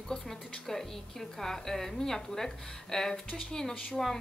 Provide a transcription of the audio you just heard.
Kosmetyczkę i kilka miniaturek. Wcześniej nosiłam